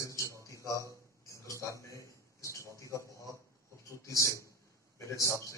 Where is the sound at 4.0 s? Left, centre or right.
Left.